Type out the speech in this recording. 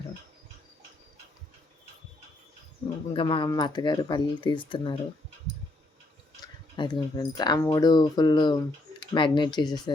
ఇంకా మా అత్తగారు పల్లీలు తీస్తున్నారు. అదిగోండి ఫ్రెండ్స్, ఆ మూడు ఫుల్ మ్యాగ్నేట్ చేసేసారు.